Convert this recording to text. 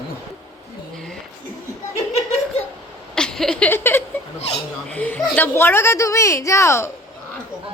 তা বড় কা তুমি যাও।